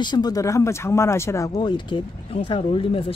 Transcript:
분들은 한번 장만하시라고 이렇게 영상을 올리면서.